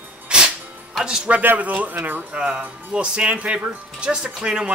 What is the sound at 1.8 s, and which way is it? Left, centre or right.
Speech, right.